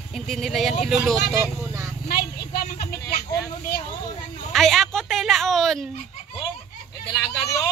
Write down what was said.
Hindi nila yan iluluto. May igwa man kami laon o di ho. Ay, ako telaon. Dalaga.